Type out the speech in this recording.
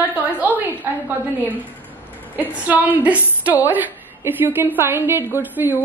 Toys. Oh wait, I got the name. It's from this store. If you can find it, good for you.